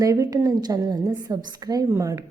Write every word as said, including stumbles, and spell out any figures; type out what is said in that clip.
ದಯವಿಟ್ಟು ನನ್ನ ಚಾನಲನ್ನು ಸಬ್ಸ್ಕ್ರೈಬ್ ಮಾಡ್ಕೊ.